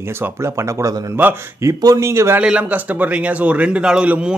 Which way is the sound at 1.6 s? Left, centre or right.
Right.